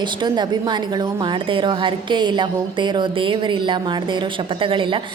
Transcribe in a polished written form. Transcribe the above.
ಎಷ್ಟೊಂದು ಅಭಿಮಾನಿಗಳು ಮಾಡದೇ ಇರೋ ಹರಕೆ ಇಲ್ಲ, ಹೋಗದೇ ಇರೋ ದೇವರಿಲ್ಲ, ಮಾಡದೇ ಇರೋ ಶಪಥಗಳಿಲ್ಲ.